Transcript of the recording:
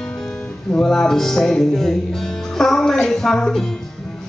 Well, I was standing here how many times?